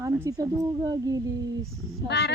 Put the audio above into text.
आमची तर दोघं गेली. 12.